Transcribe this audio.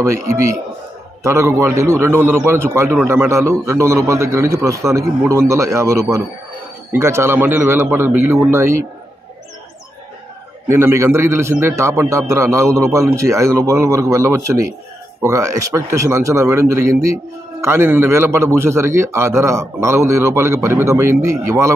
ఇది థర్డ్ రకం క్వాలిటీలు 200 రూపాయల నుంచి క్వాలిటీ ఉన్న టమాటాలు 200 రూపాయల దగ్గర నుంచి ప్రస్తుతానికి 350 రూపాయలు. ఇంకా చాలా మండీలు వేలంపాటలు మిగిలి ఉన్నాయి. నిన్న మీకు అందరికీ తెలిసిందే, top and top ధర 400 రూపాయల నుంచి 500 రూపాయల వరకు వెళ్ళవచ్చని ఒక ఎక్స్పెక్టేషన్ అంచనా వేయడం జరిగింది. కానీ నిన్న వేలంపాట మూసేసరికి ఆ ధర 420 రూపాయలకి పరిమితమైంది. ఇవాళ.